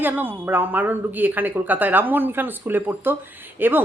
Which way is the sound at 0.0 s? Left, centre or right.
Right.